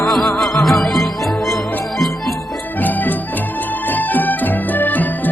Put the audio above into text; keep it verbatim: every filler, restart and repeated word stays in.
ย